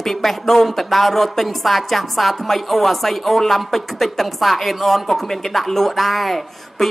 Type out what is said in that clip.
ពីបេះដូងទៅដើររកទិញផ្សារចាស់ផ្សារថ្មីអូអាស័យអូឡាំពេចខ្ទេចទាំងផ្សារអេនអនក៏គ្មានគេដាក់លក់ដែរពី។